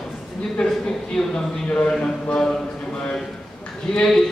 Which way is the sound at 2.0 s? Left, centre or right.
Left.